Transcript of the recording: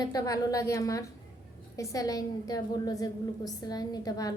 একটা ভালো লাগে আমার। এই স্যালাইনটা বললো যে গ্লুকোজ স্যালাইন, এটা ভালো।